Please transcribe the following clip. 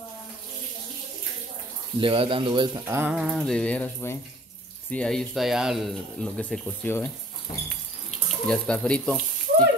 Le vas dando vuelta. Ah, de veras, güey. Sí, ahí está ya lo que se coció, ¿eh? Ya está frito.